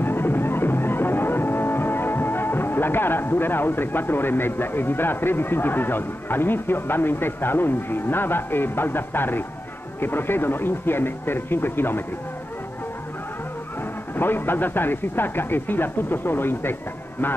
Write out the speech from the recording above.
La gara durerà oltre 4 ore e mezza e vivrà 3 distinti episodi. All'inizio vanno in testa Alongi, Nava e Baldassarri, che procedono insieme per 5 km. Poi Baldassarri si stacca e fila tutto solo in testa, ma